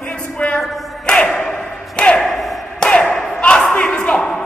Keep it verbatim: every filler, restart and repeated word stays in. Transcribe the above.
Hip square, hip, hip, hip. Off speed, let's go.